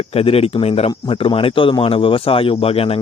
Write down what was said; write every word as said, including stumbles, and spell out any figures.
கதிரடிக்கும் இயந்திரம் மற்றும் அனைத்து விதமான விவசாய உபகரணங்கள்.